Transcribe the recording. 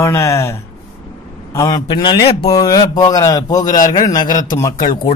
அவன் பின்னாலே போகிறார்கள் நகரத்து மக்கள் கூட.